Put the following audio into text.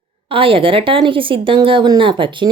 ఆ ఎగరటానికి సిద్ధంగా ఉన్న పక్షిని.